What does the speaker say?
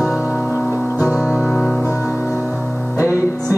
18.